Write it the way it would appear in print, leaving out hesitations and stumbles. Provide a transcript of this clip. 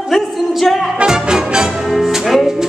Listen, Jack. Say.